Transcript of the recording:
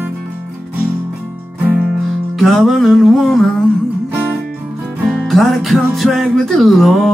Government woman got a contract with the law.